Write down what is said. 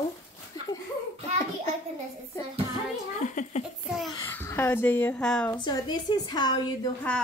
How do you open this? It's so hard. It's so hard. How do you how? So this is how you do how.